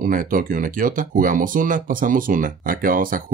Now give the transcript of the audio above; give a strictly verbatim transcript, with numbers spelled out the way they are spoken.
Una de Tokio y una Kyoto. Jugamos una, pasamos una. Acá vamos a